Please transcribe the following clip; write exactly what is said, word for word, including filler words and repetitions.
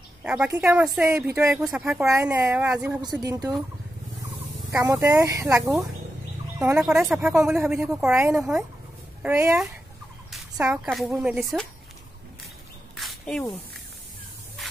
আৰু বাকী কাম আছে, এই ভিতৰত একো চাফা কৰাই নাই। আৰু আজি ভাবিছোঁ দিনটো কামতে লাগো, নহ'লে সদায় চাফা কৰোঁ বুলি ভাবি থাকোঁ, কৰাই নহয়। আৰু এয়া চাওক, কাপোৰবোৰ মেলিছোঁ এইবোৰ।